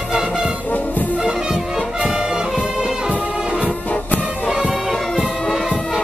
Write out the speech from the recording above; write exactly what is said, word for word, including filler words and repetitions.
(no speech)